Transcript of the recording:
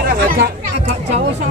Agak jauh.